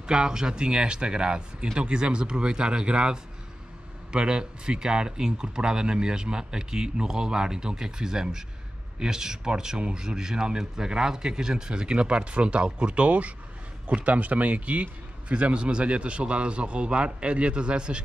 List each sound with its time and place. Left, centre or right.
0.0 s speech: centre